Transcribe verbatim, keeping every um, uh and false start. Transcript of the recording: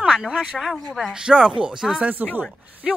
满的话十二户呗。十二户，现在三四户。六。